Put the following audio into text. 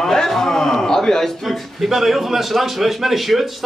Abi, hij is Turks. Ik ben bij heel veel mensen langs geweest met een shirt.